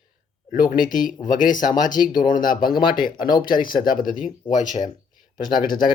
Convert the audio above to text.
લોકનીતિ વગેરે સામાજિક ધોરણોના ભંગ માટે અનૌપચારિક સજા પદ્ધતિ હોય છે. પ્રશ્ન આગળ ચર્ચા.